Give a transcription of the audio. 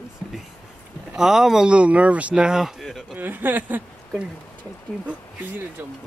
I'm a little nervous now. Gonna protect you. He's gonna jump.